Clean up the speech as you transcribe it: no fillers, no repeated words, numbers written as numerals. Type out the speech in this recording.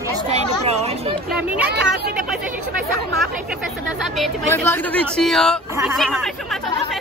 A gente tá indo pra onde? Pra minha casa e depois a gente vai se arrumar pra ir pra festa da Zabeta. Foi vlog do Vitinho. O Vitinho vai filmar toda a festa.